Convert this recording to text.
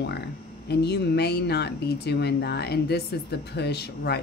And you may not be doing that. And this is the push right